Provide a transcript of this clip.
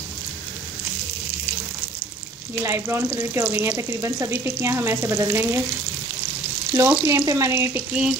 ये light brown colour की हो गई हैं तकरीबन सभी टिक्कियाँ। हम ऐसे बदल देंगे। लो फ्लेम पे मैंने ये टिक्की